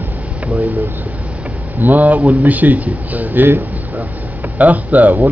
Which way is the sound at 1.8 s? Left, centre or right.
Right.